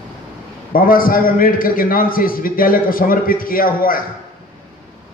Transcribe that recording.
बाबा साहेब अम्बेडकर के नाम से इस विद्यालय को समर्पित किया हुआ है।